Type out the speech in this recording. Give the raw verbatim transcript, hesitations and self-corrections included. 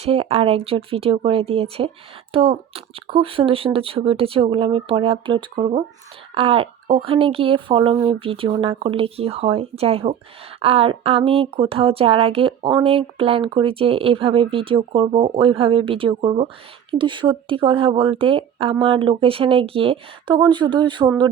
আর একজন ভিডিও করে দিয়েছে। তো খুব সুন্দর সুন্দর ছবি উঠেছে, ওগুলো আমি পরে আপলোড করব। আর ওখানে গিয়ে follow me video না করলে কি হয়, যাই হোক। আর আমি কোথাও যাওয়ার আগে অনেক প্ল্যান করি যে এভাবে ভিডিও করব, ওইভাবে ভিডিও করব, কিন্তু সত্যি কথা বলতে আমার লোকেশানে গিয়ে তখন শুধু সুন্দর।